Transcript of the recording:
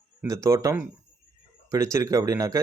இந்த தோட்டம் பிடிச்சிருக்கு அப்படின்னாக்கா.